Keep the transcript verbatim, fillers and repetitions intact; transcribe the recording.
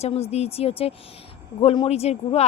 চামচ দিয়েছি হচ্ছে গোলমরিচের গুঁড়ো।